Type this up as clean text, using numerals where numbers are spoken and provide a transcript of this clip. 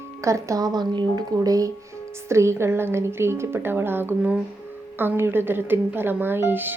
കർത്താവ് അങ്ങയോട് കൂടെ, സ്ത്രീകൾ അങ്ങ് അനുഗ്രഹിക്കപ്പെട്ടവളാകുന്നു. അങ്ങയുടെ ഉദരത്തിൻ ഫലമായി ഈശോ.